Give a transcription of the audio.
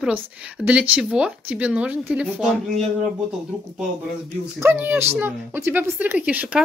Вопрос. Для чего тебе нужен телефон? Ну там, блин, я же работал, вдруг упал бы, разбился. Конечно! У тебя, посмотри, какие шикарные.